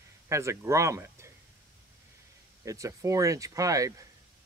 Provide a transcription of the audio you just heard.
Has a grommet. It's a 4-inch pipe.